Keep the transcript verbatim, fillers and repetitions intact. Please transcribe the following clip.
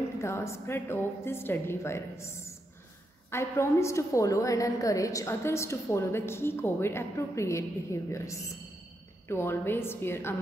The spread of this deadly virus. I promise to follow and encourage others to follow the key COVID appropriate behaviors. To always wear a